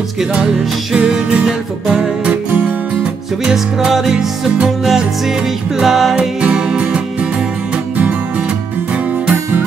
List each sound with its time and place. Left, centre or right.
0.9 s music: centre
3.5 s music: centre
5.8 s music: centre
6.1 s music: right